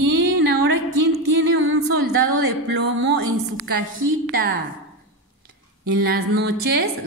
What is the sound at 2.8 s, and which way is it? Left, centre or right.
Speech, right.